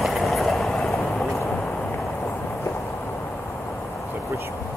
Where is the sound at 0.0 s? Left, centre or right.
Centre.